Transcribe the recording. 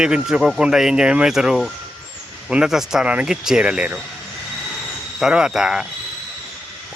ఉపయోగించుకోకుండా ఏమవుతారు? ఉన్నత స్థానానికి చేరలేరు. తర్వాత.